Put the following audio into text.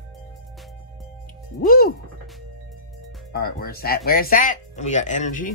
Woo! All right, where's that? Where's that? We got energy.